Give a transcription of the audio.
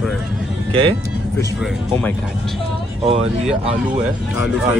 क्या है? Fish fry. Oh my God. और ये आलू है, आलू।